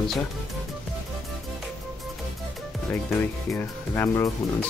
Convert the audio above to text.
र एकदमै यहाँ राम्रो हुनुहुन्छ।